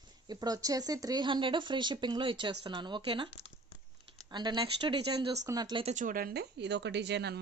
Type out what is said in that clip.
ఇప్పుడు వచ్చేసి 300 ఫ్రీ షిప్పింగ్లో ఇచ్చేస్తున్నాను, ఓకేనా? And next design చూసుకున్నట్లయితే చూడండి, ఇది ఒక డిజైన్ అనమాట.